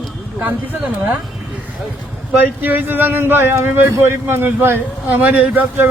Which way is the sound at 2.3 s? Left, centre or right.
Right.